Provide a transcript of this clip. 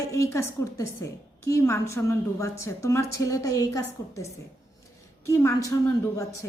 এই কাজ করতেছে, কি মান সম্মান ডুবাচ্ছে। তোমার ছেলেটা এই কাজ করতেছে, কি মান সম্মান ডুবাচ্ছে।